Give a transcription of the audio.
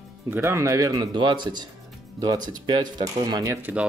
Грамм, наверное, 20-25 в такой монетке должно.